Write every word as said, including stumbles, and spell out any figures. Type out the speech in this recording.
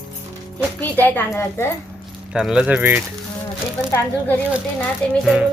हे पीठ आहे तांदळाचं. तांदळाचं पीठ. हा, ते पण तांदूळ घरी होते ना, ते मी दळून.